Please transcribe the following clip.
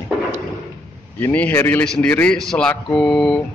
Ini Heri Lee sendiri selaku